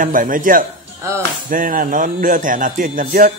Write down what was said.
Em 70 triệu. Thế nên là nó đưa thẻ nạp tiền nạp trước.